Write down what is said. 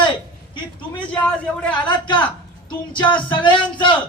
की तुम्ही जे आज एवढे आलात का, तुमच्या सगळ्यांचं.